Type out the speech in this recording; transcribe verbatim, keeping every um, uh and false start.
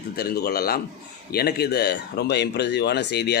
தெரிந்து கொள்ளலாம். எனக்கு இது ரொம்ப இம்ப்ரெசிவான செய்தியாக.